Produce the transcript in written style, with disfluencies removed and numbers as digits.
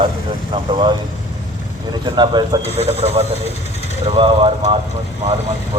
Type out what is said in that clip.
ఆశీర్వదించిన ప్రభా, వినుచున్న ప్రతి బిడ్డ ప్రభా తండ్రి, ప్రభా, వారి మారు మనసు.